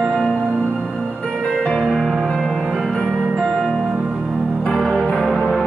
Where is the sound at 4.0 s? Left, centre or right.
Centre.